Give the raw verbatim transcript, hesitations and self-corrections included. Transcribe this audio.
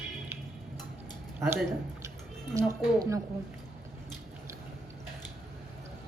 भात आहे का? नको. नको.